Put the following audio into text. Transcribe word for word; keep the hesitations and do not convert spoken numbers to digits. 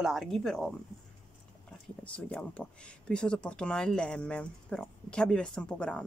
Larghi, però alla fine adesso vediamo un po'. Di solito porto una L M, però Kiabi veste un po' grande.